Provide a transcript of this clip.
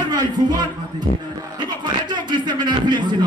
Rifle one. You got for the jungle them in that place, you know.